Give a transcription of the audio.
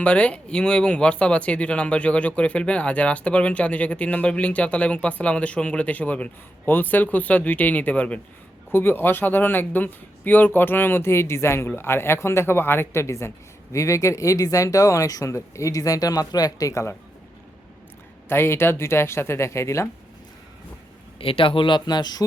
নাম্বারে ইমো এবং হোয়াটসঅ্যাপ আছে, এই দুইটা নাম্বার যোগাযোগ করে ফেলবেন। আর যারা আসতে পারবেন চাঁদনি চকের 3 নম্বর বিল্ডিং, 4তলা এবং 5তলা আমাদের শোরুমগুলোতে এসে পারবেন। হোলসেল খুচরা দুইটাই নিতে পারবেন। খুবই অসাধারণ একদম পিওর কটনের মধ্যে এই ডিজাইনগুলো। আর এখন দেখাবো আরেকটা ডিজাইন, বিবেকের এই ডিজাইনটাও অনেক সুন্দর। এই ডিজাইনটার মাত্র একটাই কালার, তাই এটা দুইটা একসাথে দেখাই দিলাম। এটা হলো আপনার।